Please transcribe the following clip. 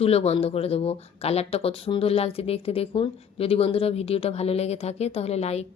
চুলো বন্ধ করে দেবো। কালারটা কত সুন্দর লাগছে দেখতে, দেখুন। যদি বন্ধুরা ভিডিওটা ভালো লেগে থাকে তাহলে লাইক।